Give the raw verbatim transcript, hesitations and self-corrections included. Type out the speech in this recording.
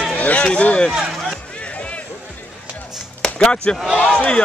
Yes, he did. Gotcha. See ya.